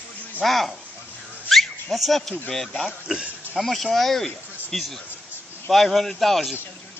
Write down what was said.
Wow, that's not too bad, Doc. How much do I owe you? He says, $500.